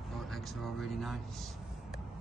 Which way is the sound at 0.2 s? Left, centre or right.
Centre.